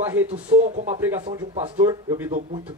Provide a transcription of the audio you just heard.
Barreto soam como a pregação de um pastor, eu me dou muito.